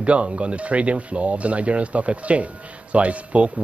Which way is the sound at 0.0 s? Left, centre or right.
Right.